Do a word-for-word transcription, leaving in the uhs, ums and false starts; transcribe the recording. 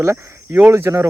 ಏಳು ಜನರು.